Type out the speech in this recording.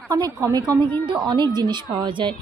অনেক কমে কমে কিন্তু অনেক জিনিস পাওয়া যায়।